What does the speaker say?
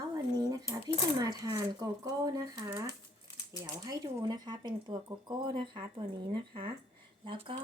วันนี้นะคะพี่จะมาทานโกโก้นะคะ เดี๋ยวให้ดูนะคะเป็นตัวโกโก้นะคะตัวนี้นะคะ แล้วก็